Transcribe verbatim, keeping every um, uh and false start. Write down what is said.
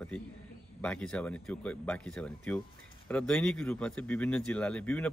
कति बाँकी छ भने त्यो, बाँकी छ भने त्यो, र दैनिक रूपमा चाहिँ विभिन्न जिल्लाले विभिन्न।